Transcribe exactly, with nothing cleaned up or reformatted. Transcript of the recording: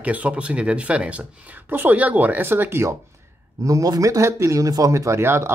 Aqui é só para você entender a diferença. Professor, e agora? Essa daqui, ó. No movimento retilíneo uniformemente variado, a